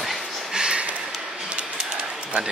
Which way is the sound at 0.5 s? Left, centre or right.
Right.